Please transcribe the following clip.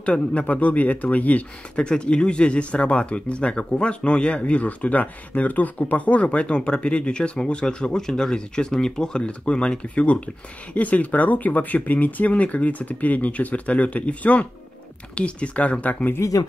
Наподобие этого есть. Так сказать, иллюзия здесь срабатывает. Не знаю, как у вас, но я вижу, что да, на вертушку похоже, поэтому про переднюю часть могу сказать, что очень даже, если честно, неплохо для такой маленькой фигурки. Если говорить про руки, вообще примитивные, как говорится, это передняя часть вертолета и все. Кисти, скажем так, мы видим.